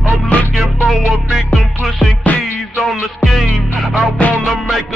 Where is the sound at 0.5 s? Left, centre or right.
Centre.